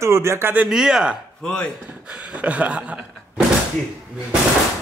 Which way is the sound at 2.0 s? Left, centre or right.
Centre.